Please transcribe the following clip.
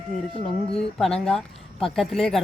இருக்குது. நொங்கு பனங்காய் பக்கத்துலேயே.